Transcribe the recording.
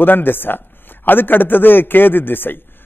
புதன் திசை, அதுக்கு அடுத்தது கேது திசை.